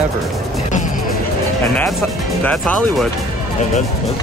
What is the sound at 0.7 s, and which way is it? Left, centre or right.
Music, left.